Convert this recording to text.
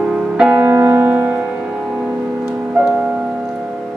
(no speech)